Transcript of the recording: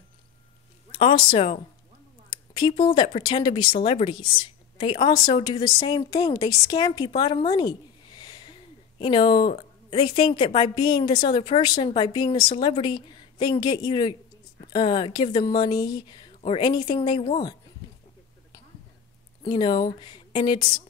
Also, people that pretend to be celebrities, they also do the same thing. They scam people out of money. You know, they think that by being this other person, by being the celebrity, they can get you to give them money or anything they want. You know, and it's